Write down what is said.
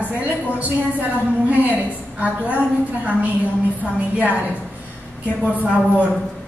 Hacerle conciencia a las mujeres, a todas nuestras amigas, mis familiares, que por favor